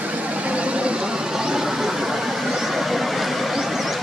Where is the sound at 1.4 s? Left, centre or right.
Centre.